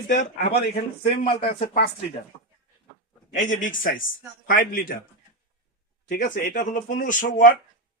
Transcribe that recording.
Litre. আবার এখানে same মালটা আছে 5 লিটার। এই যে big size 5 litre, ঠিক আছে? এটা হলো 1500 ওয়াট।